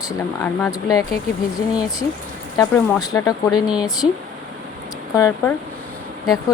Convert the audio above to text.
ছিলাম। আর মাছগুলো একে একে ভেজে নিয়েছি, তারপরে মশলাটা করে নিয়েছি। করার পর দেখো।